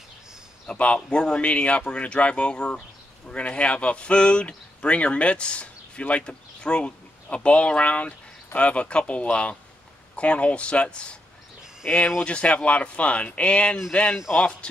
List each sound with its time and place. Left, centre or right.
0.7 s speech: left